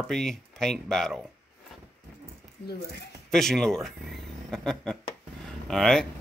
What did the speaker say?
Sharpie paint battle. Lure. Fishing lure. All right.